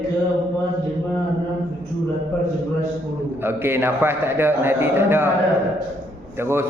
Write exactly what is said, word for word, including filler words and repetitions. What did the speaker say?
Tiga, empat, lima, enam, tujuh, lapan, sembilan, sepuluh. Okey, nafas tak ada, nadi tak ada. Terus.